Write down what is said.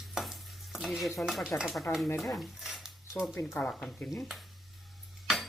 ಈಗ ಸ್ವಲ್ಪ ಚಟಪಟ ಅಂದಮೇಲೆ ಸೋಂಪಿನ ಕಾಳು ಹಾಕ್ಕೊತೀನಿ.